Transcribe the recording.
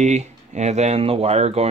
And then the wire going